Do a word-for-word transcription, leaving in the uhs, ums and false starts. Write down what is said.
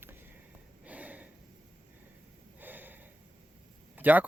Дякую.